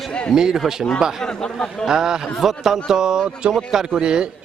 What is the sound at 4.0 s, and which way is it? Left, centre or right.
Speech, right.